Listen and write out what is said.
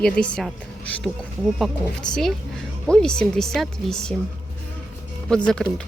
50 штук в упаковці по 88. Под закрутку.